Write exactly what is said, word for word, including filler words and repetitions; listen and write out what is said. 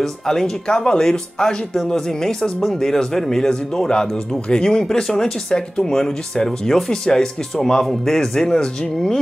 Além de cavaleiros agitando as imensas bandeiras vermelhas e douradas do rei, e um impressionante séquito humano de servos e oficiais que somavam dezenas de